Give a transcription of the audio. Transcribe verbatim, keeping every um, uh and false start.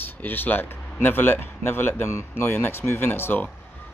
It's just like never let never let them know your next move, innit? So.